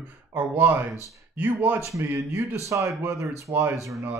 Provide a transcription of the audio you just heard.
are wise. You watch me and you decide whether it's wise or not.